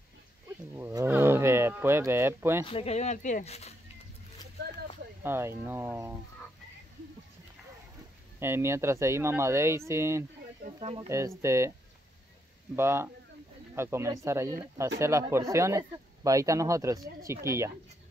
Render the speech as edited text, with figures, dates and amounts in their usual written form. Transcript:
Ve pues, ve pues. Le cayó en el pie. Ay, no. Mientras ahí Mamá Daisy va a comenzar allí a hacer las porciones. Va, ahí está nosotros, chiquilla.